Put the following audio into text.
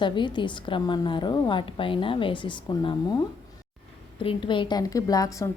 అవి తీసుకురమ్మన్నారు, వాటిపైన వేసేసుకున్నాము. ప్రింట్ వేయటానికి బ్లాక్స్.